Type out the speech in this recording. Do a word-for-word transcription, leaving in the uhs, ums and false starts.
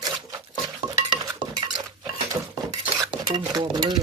กุ้งตัวเบลอ